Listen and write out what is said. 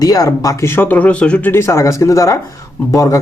দিয়ে, আর বাকি 1764টি চারা গাছ কিন্তু তারা বর্গা।